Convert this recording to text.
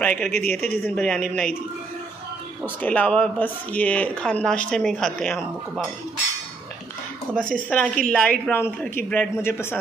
Fry करके दिए थे जिस दिन बिरयानी बनाई थी। उसके अलावा बस ये खाना नाश्ते में ही खाते हैं हम वो कबाब। तो बस इस तरह की light brown colour की ब्रेड मुझे पसंद।